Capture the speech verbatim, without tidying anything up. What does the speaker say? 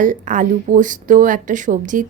আলু পোস্ত, একটা সবজি।